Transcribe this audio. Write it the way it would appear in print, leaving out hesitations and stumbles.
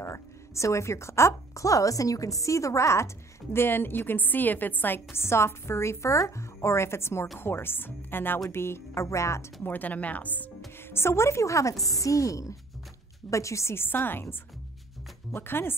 So if you're up close and you can see the rat, then you can see if it's like soft furry fur or if it's more coarse, and that would be a rat more than a mouse. So what if you haven't seen, but you see signs? What kind of